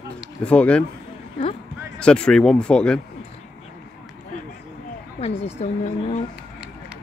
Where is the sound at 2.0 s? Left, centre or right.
Centre.